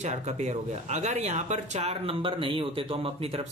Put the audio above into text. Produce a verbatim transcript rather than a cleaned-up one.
चार का पेयर हो गया। अगर यहां पर चार नंबर नहीं होते तो हम अपनी तरफ।